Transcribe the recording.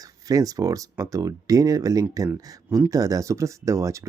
Plane sports ಮತ್ತು Daniel Wellington ಮುಂತಾದ ಸುಪ್ರಸಿದ್ಧ ವಾಚ್.